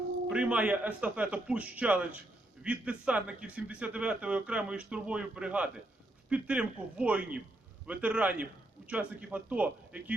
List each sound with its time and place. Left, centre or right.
0.3 s a man's voice: centre